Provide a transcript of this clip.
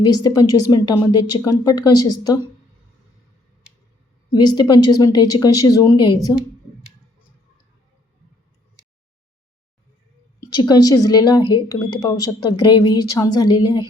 20 ते 25 मिनिटांमध्ये चिकन पटकन शिजतं. 20 ते 25 मिनिटं हे चिकन शिजवून घ्यायचं. चिकन शिजलेलं आहे, तुम्ही ते पाहू शकता. ग्रेव्ही छान झालेली आहे.